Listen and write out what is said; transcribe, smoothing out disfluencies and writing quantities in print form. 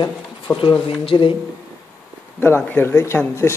Faturanızı inceleyin. Garantileri de kendinize.